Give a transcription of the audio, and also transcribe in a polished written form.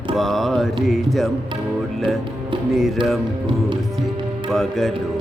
வாரிஜம் போல நிறம் பூசி பகலோ.